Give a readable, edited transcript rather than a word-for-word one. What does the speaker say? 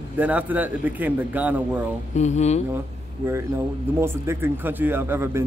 Then after that, it became the Ghana world. You know, where, you know, the most addicting country I've ever been.